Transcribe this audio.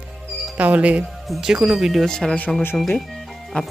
তাহলে যে কোনো ভিডিও ছাড়ার সঙ্গে সঙ্গে।